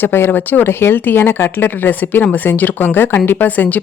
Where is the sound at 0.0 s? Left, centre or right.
Left.